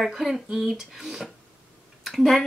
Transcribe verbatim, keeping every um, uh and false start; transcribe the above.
I couldn't eat. Then